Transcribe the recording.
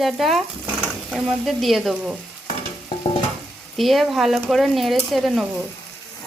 এর মধ্যে দিয়ে দেবো, দিয়ে ভালো করে নেড়ে চেড়ে নেবো।